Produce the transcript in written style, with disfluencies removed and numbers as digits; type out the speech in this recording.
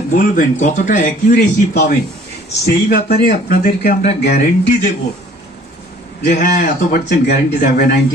বলবেন কতটা অ্যাকিউরেসি পাবেন সেই ব্যাপারে আপনাদেরকে আমরা গ্যারেন্টি দেব যে হ্যাঁ এত পার্সেন্ট গ্যারেন্টি থাকবে, 90।